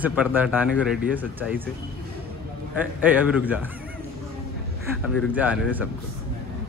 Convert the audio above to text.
से पर्दा हटाने को रेडी है सच्चाई से। ए, अभी रुक जा, अभी रुक जा, आने दे सबको।